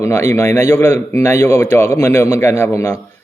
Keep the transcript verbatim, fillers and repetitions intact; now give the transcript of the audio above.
ผมเนาะอีกหน่อยนายกนายกอบจก็เหมือนเดิมเหมือนกันครับผมเนาะ